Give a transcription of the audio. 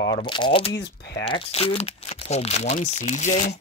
Out of all these packs, dude, pulled one CJ.